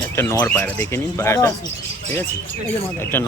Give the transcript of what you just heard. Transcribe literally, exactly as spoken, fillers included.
একটা নর পায়রা, দেখে নিন পায়রাটা, ঠিক আছে? একটা।